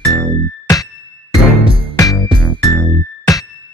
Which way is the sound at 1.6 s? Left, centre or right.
Right.